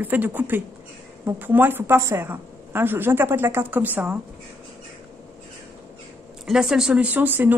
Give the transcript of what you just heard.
Le fait de couper. Donc, pour moi, il ne faut pas faire. Hein, j'interprète la carte comme ça. Hein. La seule solution, c'est non.